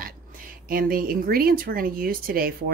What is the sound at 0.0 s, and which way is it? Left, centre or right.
Speech, right.